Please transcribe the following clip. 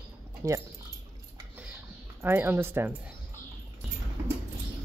Ja. I understand.